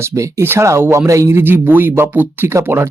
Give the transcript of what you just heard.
আসবে। এছাড়াও আমরা ইংরেজি বই বা পত্রিকা পড়ার।